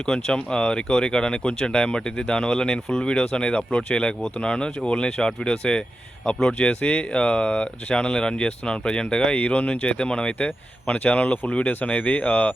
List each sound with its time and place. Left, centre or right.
0.0 s speech: centre
10.3 s speech: left
11.6 s speech: left
11.9 s speech: left